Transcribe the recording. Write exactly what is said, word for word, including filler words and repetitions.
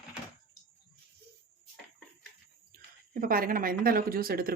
இப்போ பாருங்கள், நம்ம எந்த அளவுக்கு ஜூஸ் எடுத்துருக்கோம்.